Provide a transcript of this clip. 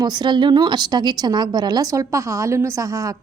ಮೊಸರಲ್ಲೂ ಅಷ್ಟಾಗಿ ಚೆನ್ನಾಗಿ ಬರಲ್ಲ. ಸ್ವಲ್ಪ ಹಾಲನ್ನು ಸಹ.